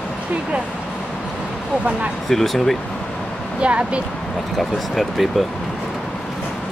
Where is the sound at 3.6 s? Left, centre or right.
Right.